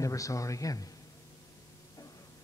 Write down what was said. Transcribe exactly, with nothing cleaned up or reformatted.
Never saw her again.